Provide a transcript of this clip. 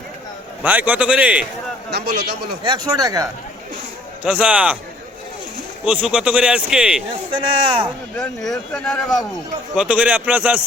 ভাই কত করে? দাম বলো, দাম বলো। 100 টাকা। চাচা কচু কত করে আজকে? না রে বাবু। কত করে আপনারা?